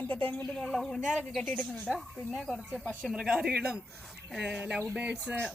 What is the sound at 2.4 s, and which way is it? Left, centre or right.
Speech, centre.